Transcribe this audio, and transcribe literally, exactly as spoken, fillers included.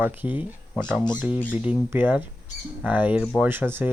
পাখি মোটামুটি breeding pair. এর বয়স আছে।